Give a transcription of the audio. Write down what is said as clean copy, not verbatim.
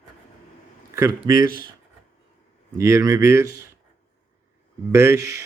41, 21, 5.